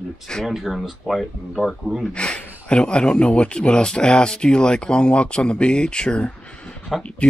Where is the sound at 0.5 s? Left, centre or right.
Centre.